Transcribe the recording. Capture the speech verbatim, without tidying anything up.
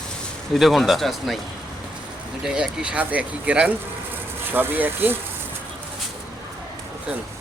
এটা কোনটা? টাচ নাই, দুইটা একই স্বাদ, একই গ্রান, সবই একই, বুঝছেন?